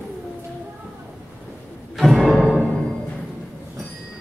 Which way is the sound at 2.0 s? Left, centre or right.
Centre.